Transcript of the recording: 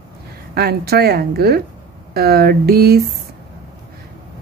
And triangle D.